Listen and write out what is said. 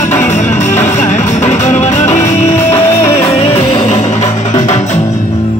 କାଏଁ ବୁଦ୍ଧି କରବା ନନି।